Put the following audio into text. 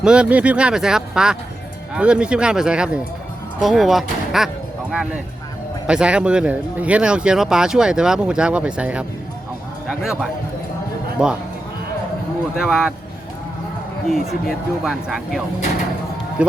มื้อมีทีมงานไปใส่ครับปลา มื้อมีทีมงานไปใส่ครับนี่พ่อฮู้บ่ฮะ เอางานเลย ไปใส่ครับมื้อเนี่ยเห็นเขาเขียนว่าปลาช่วยแต่ว่าบ่ฮู้จักว่าไปใส่ครับ เอาจากเรือไป บ่ รู้แต่ว่า21อยู่บ้านสางแก้ว อยู่